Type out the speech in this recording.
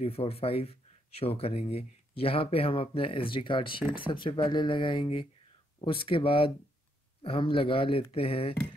3 4 5 show करेंगे। यहाँ पे हम अपना SD card shield सबसे पहले लगाएंगे, उसके बाद हम लगा लेते हैं।